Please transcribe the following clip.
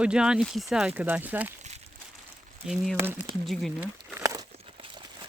Ocağın ikisi arkadaşlar. Yeni yılın ikinci günü.